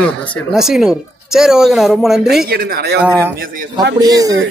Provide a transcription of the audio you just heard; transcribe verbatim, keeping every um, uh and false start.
நசியனூர். சரி, ஓகேண்ணா, ரொம்ப நன்றி. அப்படியே.